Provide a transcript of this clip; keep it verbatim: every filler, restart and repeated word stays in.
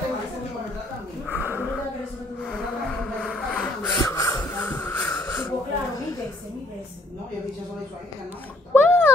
Tipo, claro, mil veces, mil veces. No, yo dije eso le hizo a ella, no.